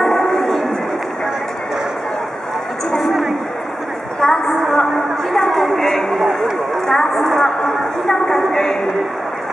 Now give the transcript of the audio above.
学院。1番ファースト日高君、ファースト日高君。